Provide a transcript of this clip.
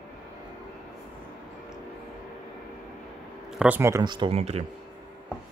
Рассмотрим, что внутри.